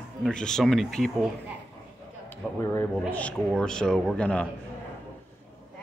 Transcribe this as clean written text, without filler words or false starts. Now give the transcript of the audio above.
There's just so many people, but we were able to score, so we're gonna